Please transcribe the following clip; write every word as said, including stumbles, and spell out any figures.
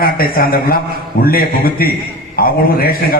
நாட்டை சார்ந்தவர்களாம் உள்ளே புகுத்தி அவங்களும் ரேஷன்.